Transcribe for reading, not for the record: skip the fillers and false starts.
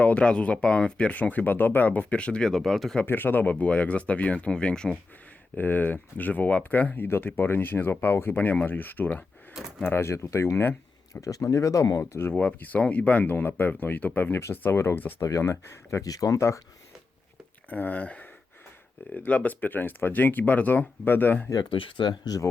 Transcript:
Od razu złapałem w pierwszą chyba dobę, albo w pierwsze dwie doby, ale to chyba pierwsza doba była, jak zastawiłem tą większą żywołapkę i do tej pory nic się nie złapało, chyba nie ma już szczura na razie tutaj u mnie. Chociaż no nie wiadomo, te żywołapki są i będą na pewno i to pewnie przez cały rok zastawione w jakichś kątach. Dla bezpieczeństwa. Dzięki bardzo, będę, jak ktoś chce, żywo.